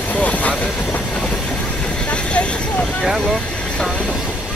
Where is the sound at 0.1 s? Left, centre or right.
Left.